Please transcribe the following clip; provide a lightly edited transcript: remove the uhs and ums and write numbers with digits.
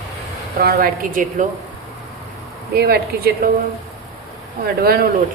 3 વાટકી જેટલો, 2 વાટકી જેટલો અઢવાનો લોટ.